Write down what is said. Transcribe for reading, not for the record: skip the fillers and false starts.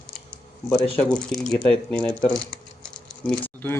बऱ्याचशा गोष्टी घेता येत नाही, नाहीतर मिक्स तुम्ही.